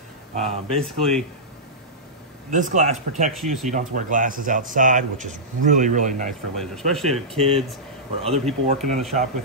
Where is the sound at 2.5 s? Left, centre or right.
Right.